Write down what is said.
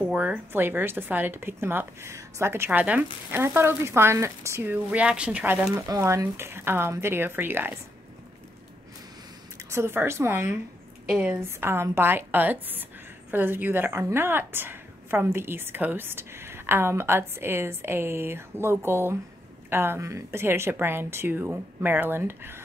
Four flavors, decided to pick them up so I could try them, and I thought it would be fun to reaction try them on video for you guys. So the first one is by Utz. For those of you that are not from the East Coast, Utz is a local potato chip brand to Maryland.